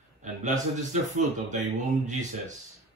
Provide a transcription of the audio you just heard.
and blessed is the fruit of thy womb, Jesus.